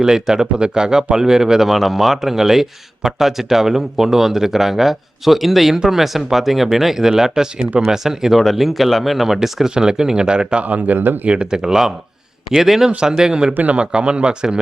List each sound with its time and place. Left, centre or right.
0.0 s speech: centre
8.4 s speech: centre; by 10.6 s right
10.6 s speech: right
10.9 s speech: right
11.3 s speech: centre
13.5 s speech: right
13.7 s speech: right